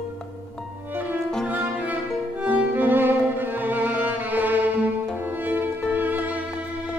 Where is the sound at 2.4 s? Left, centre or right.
Right.